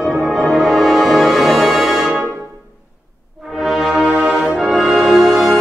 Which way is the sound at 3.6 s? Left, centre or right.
Centre.